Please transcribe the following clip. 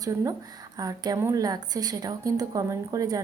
জন্য। আর কেমন লাগছে সেটাও কিন্তু কমেন্ট করে।